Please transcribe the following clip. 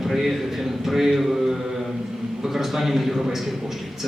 При використанні європейських коштів. Це